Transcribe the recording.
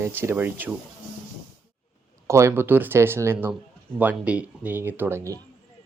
ചിലവഴിച്ചു. കോയമ്പത്തൂർ സ്റ്റേഷനിൽ നിന്നും വണ്ടി നീങ്ങിത്തുടങ്ങി.